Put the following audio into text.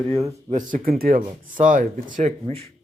Veriyoruz ve sıkıntıya bak. Sahibi çekmiş.